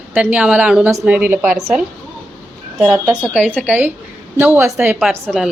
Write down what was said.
त्यांनी आम्हाला आणूनच नाही दिलं पार्सल. तर आता सकाळी सकाळी 9 वाजता हे पार्सल आलं.